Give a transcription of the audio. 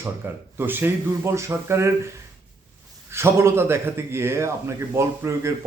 সরকার। তো সেই দুর্বল সরকারের সবলতা দেখাতে গিয়ে আপনাকে বল প্রয়োগের।